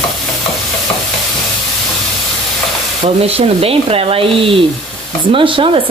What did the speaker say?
Vou mexendo bem pra ela ir desmanchando essa